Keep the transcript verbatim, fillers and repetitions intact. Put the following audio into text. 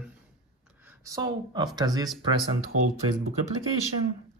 So after this, press and hold Facebook application.